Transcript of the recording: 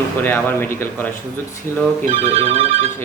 করে আবার মেডিকেল করার সুযোগ ছিল, কিন্তু এই মুহূর্তে সেই